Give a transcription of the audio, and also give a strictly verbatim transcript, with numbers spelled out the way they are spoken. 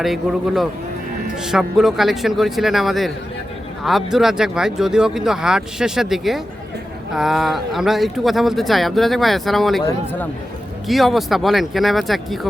আর এই গরুগুলো সবগুলো কালেকশন করেছিলেন আমাদের আব্দুর রাজ্জাক ভাই, যদিও কিন্তু হাট শেষের দিকে। আহ, আমরা একটু কথা বলতে চাই। আব্দুর রাজ্জাক ভাই, আসসালামু আলাইকুম। সালাম। কি অবস্থা বলেন, কেনা বেচা কি খবর?